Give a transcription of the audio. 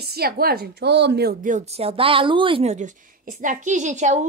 Esse agora, gente, oh meu Deus do céu, dá a luz, meu Deus. Esse daqui, gente, é o